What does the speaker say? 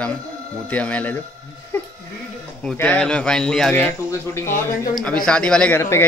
भूतिया महल है जो, भूतिया महल में फाइनली आ गए हैं। अभी शादी वाले घर पे गए।